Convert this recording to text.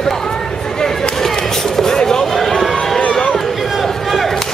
There you go. There you go.